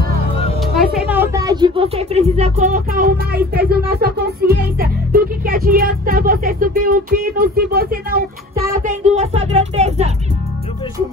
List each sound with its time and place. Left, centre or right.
0.6 s speech: centre; by 10.1 s right